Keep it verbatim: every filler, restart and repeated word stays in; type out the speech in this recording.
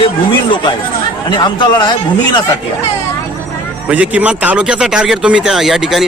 हे भूमिहीन लोक आहेत आणि आमचा लढा आहे भूमिहीनासाठी आहे. म्हणजे किमान तालुक्याचा टार्गेट तुम्ही त्या या ठिकाणी.